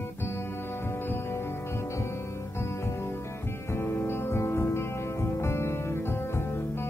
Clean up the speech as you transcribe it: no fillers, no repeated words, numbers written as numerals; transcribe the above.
(no speech)